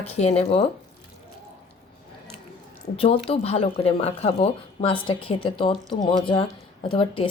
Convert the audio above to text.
মাখিয়ে নেব। যত ভালো করে মাখাবো মাছটা খেতে তত মজা অথবা টেস্ট।